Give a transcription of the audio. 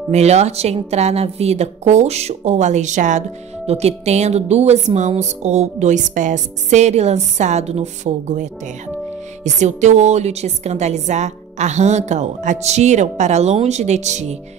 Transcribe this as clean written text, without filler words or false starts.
Melhor te entrar na vida coxo ou aleijado do que tendo duas mãos ou dois pés ser lançado no fogo eterno. E se o teu olho te escandalizar, arranca-o, atira-o para longe de ti.